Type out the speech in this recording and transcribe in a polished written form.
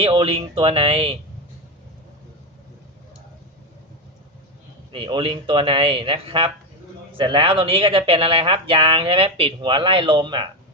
O-ring ตัวใน นี่ O-ring ตัวในนะครับ เสร็จแล้วตรงนี้ก็จะเป็นอะไรครับ ยางใช่ไหมปิดหัวไล่ลมอ่ะ